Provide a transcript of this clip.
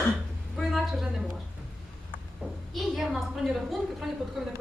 Бо інакше вже не може. І є в нас електронні рахунки, електронні податкові.